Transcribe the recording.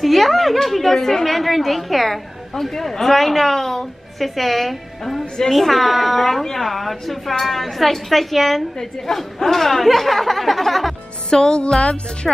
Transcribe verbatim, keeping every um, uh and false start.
Yeah, yeah, he goes to a Mandarin daycare. Oh, good. So I know 谢谢。你好。你好，吃饭。再再见。再见。 Seoul loves.